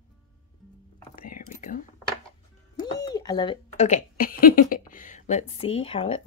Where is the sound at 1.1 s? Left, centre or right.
Left.